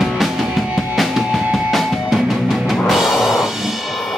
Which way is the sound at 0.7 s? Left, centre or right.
Centre.